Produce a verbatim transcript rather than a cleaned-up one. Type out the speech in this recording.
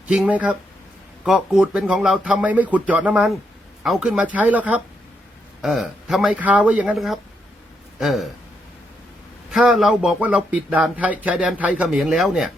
จริงไหมครับ เกาะกูดเป็นของเราทำไมไม่ขุดเจาะน้ำมัน เอาขึ้นมาใช้แล้วครับ เออทำไมคาไว้อย่างนั้นครับ เออ ถ้าเราบอกว่าเราปิดด่านไทยชายแดนไทยเขมรแล้วเนี่ย